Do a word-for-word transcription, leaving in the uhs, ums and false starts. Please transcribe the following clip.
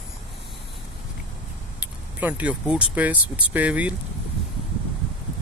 Plenty of boot space with spare wheel.